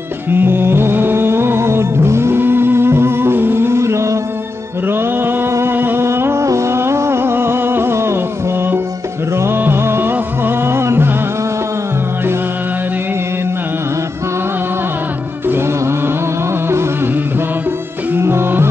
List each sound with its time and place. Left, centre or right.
0.3 s music: right
4.8 s music: right
15.4 s music: right
18.1 s music: right